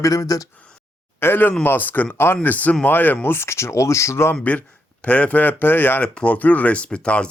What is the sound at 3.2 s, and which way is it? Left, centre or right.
Speech, left.